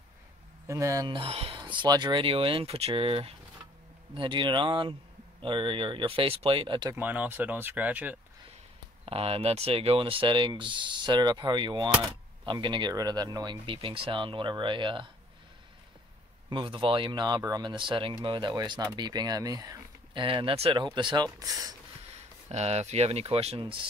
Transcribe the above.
And then slide your radio in, put your head unit on, or your faceplate. I took mine off so I don't scratch it. And that's it. Go in the settings, set it up how you want. I'm gonna get rid of that annoying beeping sound whenever I move the volume knob or I'm in the settings mode. That way it's not beeping at me. And that's it. I hope this helped. If you have any questions,